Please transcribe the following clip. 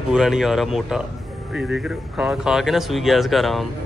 पूरा नहीं आ रहा मोटा, ये देख रहे हो, खा खा के ना सुई गैस का आराम।